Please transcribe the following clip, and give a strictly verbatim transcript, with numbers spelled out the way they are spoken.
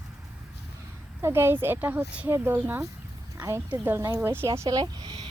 তো গাইজ, এটা হচ্ছে দোলনা। আমি একটু দোলনায় বসি আসলে।